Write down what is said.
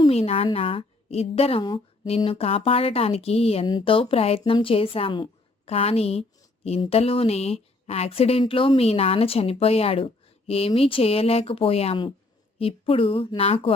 మీ నాన్న ఇద్దరం నిన్ను కాపాడటానికి ఎంతో ప్రయత్నం చేశాము. కానీ ఇంతలోనే యాక్సిడెంట్లో మీ నాన్న చనిపోయాడు. ఏమీ చేయలేకపోయాము. ఇప్పుడు నాకు.